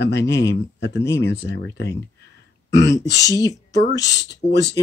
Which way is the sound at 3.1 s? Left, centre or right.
Centre.